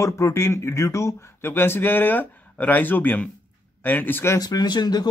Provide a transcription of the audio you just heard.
Protein due to, तो आपका answer क्या करेगा? राइजोबियम। एंड इसका एक्सप्लेनेशन देखो।